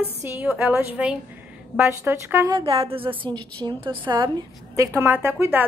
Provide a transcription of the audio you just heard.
Macio, elas vêm bastante carregadas assim de tinta, sabe? Tem que tomar até cuidado.